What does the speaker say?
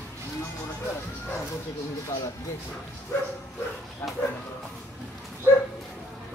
Anong oras na? Mabuti kung hindi pa alas 10.